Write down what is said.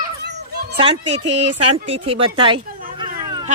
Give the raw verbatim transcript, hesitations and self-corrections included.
શાંતિથી શાંતિથી બધાય.